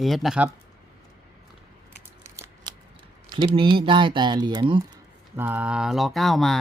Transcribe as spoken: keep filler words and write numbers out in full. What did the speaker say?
S นะครับ คลิปนี้ได้แต่เหรียญ รอเก้ามา